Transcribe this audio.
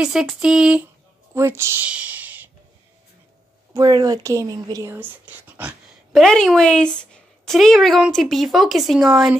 360, which were like gaming videos. But anyways, today we're going to be focusing on